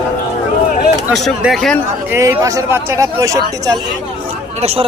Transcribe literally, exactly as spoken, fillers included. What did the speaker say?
দর্শক দেখেন, এই পাশের বাচ্চাটা পঁয়ষট্টি চাল, এটা সরে।